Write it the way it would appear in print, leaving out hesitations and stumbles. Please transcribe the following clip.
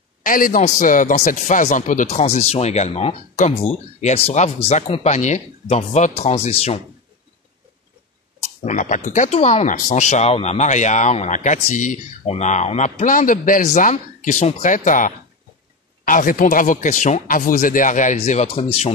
Elle est dans cette phase un peu de transition également, comme vous, et elle saura vous accompagner dans votre transition. On n'a pas que Katou, hein, on a Sancha, on a Maria, on a Cathy, on a plein de belles âmes qui sont prêtes à répondre à vos questions, à vous aider à réaliser votre mission.